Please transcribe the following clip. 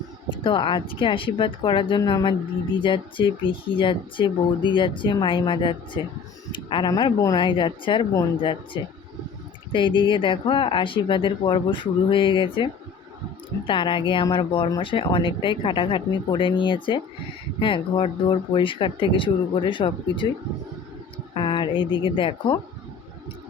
তো আজকে আশীর্বাদ করার জন্য আমার দিদি যাচ্ছে, পিসি যাচ্ছে, বৌদি যাচ্ছে, মাইমা যাচ্ছে, আর আমার বোনাই যাচ্ছে আর বোন যাচ্ছে। তো এইদিকে দেখো আশীর্বাদের পর্ব শুরু হয়ে গেছে। তার আগে আমার বরমশাই অনেকটাই খাটাখাটনি করে নিয়েছে, হ্যাঁ, ঘর দুয়ার পরিষ্কার থেকে শুরু করে সব কিছুই। আর এইদিকে দেখো।